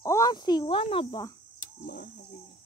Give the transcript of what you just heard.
Oh, sí, guanapa.